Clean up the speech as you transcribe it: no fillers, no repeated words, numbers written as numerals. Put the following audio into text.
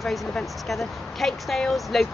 Fundraising events together, cake sales, local.